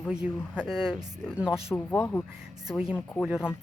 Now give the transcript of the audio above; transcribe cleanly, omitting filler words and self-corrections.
Нашу увагу своїм кольором.